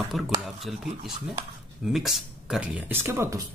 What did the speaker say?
पर गुलाब जल भी इसमें मिक्स कर लिया। इसके बाद दोस्तों।